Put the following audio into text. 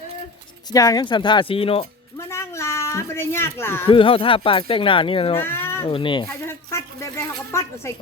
ย่างยังสันทาสีเนาะ มานั่งลา บ่ได้ยากลา คือเฮาทาปากแต่งหน้านี่นะเนาะ เออ นี่ ใครจะปัดแบบใดเฮาก็ปัดใส่